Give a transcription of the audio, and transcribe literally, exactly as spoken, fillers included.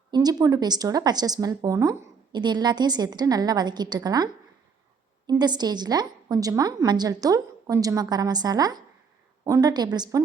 இஞ்சி பூண்டு பேஸ்ட்டோட பச்சை ஸ்மெல் போகணும். இது எல்லாத்தையும் சேர்த்துட்டு நல்லா வதக்கிட்டுருக்கலாம். இந்த ஸ்டேஜில் கொஞ்சமாக மஞ்சள் தூள், கொஞ்சமாக கரம் மசாலா, ஒன்றரை டேபிள் ஸ்பூன்.